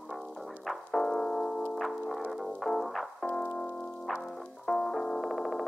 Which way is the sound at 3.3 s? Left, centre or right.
Left.